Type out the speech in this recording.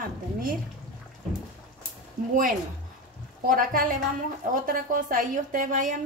Mire. Bueno, por acá le vamos otra cosa, ahí usted vaya.